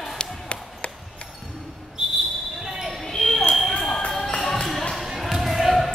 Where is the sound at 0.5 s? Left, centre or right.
Left.